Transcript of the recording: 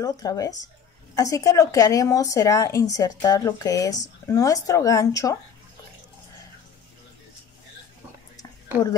Otra vez. Así que lo que haremos será insertar lo que es nuestro gancho por